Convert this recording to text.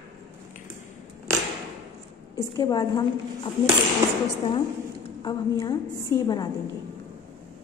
इसके बाद हम अपने पेपर्स को इस तरह अब हम यहाँ सी बना देंगे।